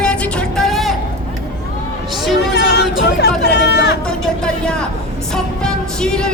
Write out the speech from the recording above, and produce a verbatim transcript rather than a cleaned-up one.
가지 결단을 심우정은 결단을 해야 됩니다. 어떤 결단이냐? 석방 지위를.